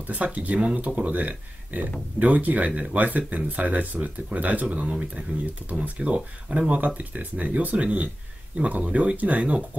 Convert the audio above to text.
で、さっき疑問のところで、領域外で y 切片で最大値取るってこれ大丈夫なのみたいなふうに言ったと思うんですけど、あれも分かってきてですね、要するに、今この領域内のここ